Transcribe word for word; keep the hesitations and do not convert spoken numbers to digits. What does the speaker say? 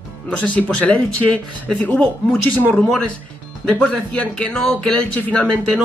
No sé si pues el Elche, es decir, hubo muchísimos rumores. Después decían que no, que el Elche finalmente no.